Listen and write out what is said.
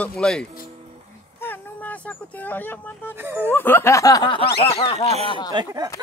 Mulai. Anu Mas, aku dioyak mantanku.